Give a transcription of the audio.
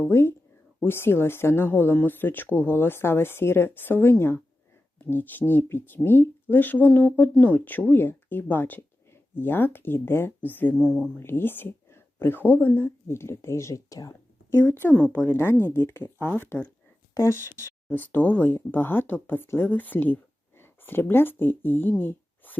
Усілося на голому сучку голосаве сіре совеня. В нічній пітьмі лиш воно одно чує і бачить, як іде в зимовому лісі приховане від людей життя. І у цьому оповіданні, дітки, автор теж використовує багато пестливих слів. Сріблястий іній,